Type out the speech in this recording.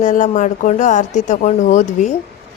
ಎಲ್ಲ ಮಾಡಿಕೊಂಡು ಆರತಿ ತಗೊಂಡು ಹೋದ್ವಿ.